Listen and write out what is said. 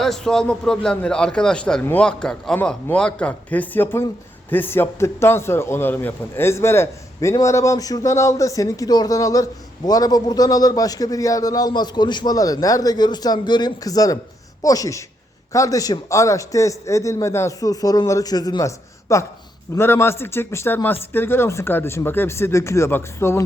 Araç su alma problemleri arkadaşlar, muhakkak ama muhakkak test yapın. Test yaptıktan sonra onarım yapın. Ezbere benim arabam şuradan aldı, seninki de oradan alır. Bu araba buradan alır, başka bir yerden almaz konuşmaları. Nerede görürsem göreyim kızarım. Boş iş. Kardeşim, araç test edilmeden su sorunları çözülmez. Bak bunlara mastik çekmişler. Mastikleri görüyor musun kardeşim? Bak hepsi dökülüyor. Bak stopun.